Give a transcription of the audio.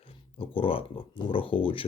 Акуратно. Ну, враховуючи